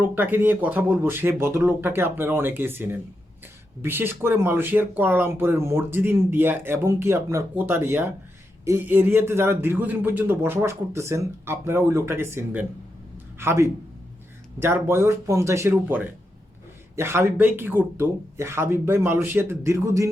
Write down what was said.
লোকটাকে নিয়ে কথা বলবো, সে ভদ্রলোকটাকে আপনারা অনেকেই চেনেন, বিশেষ করে মালয়েশিয়ার কুয়ালালামপুরের মসজিদ ইন্ডিয়া এবং কি আপনার কোতারায়া এই এরিয়াতে যারা দীর্ঘদিন পর্যন্ত বসবাস করতেছেন আপনারা ওই লোকটাকে চিনবেন। হাবিব, যার বয়স 50-এর উপরে। এ হাবিব ভাই কি করতো? এ হাবিব ভাই মালয়েশিয়াতে দীর্ঘদিন